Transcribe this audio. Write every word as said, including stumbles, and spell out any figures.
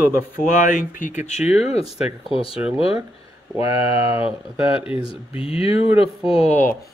So the flying Pikachu, let's take a closer look. Wow, that is beautiful.